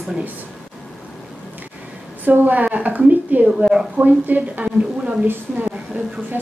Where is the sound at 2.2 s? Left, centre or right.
Right.